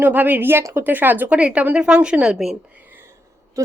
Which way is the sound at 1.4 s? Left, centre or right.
Centre.